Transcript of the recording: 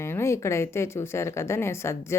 నేను ఇక్కడైతే చూశారు కదా, నేను సజ్జ.